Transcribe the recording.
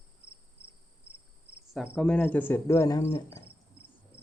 สักก็ไม่น่าจะเสร็จด้วยนะครับเนี่ย